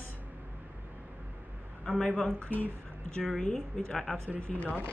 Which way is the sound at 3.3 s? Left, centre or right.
Centre.